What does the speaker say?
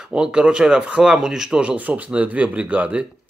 Он, короче говоря, в хлам уничтожил собственные две бригады.